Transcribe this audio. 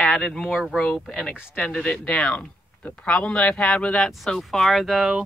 Added more rope and extended it down. The problem that I've had with that so far though